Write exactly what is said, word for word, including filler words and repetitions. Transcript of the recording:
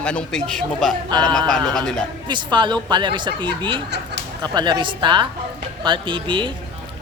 Anong page mo ba para Ah, ma-follow ka nila? Please follow Palarista T V, Kapalarista, Pal T V.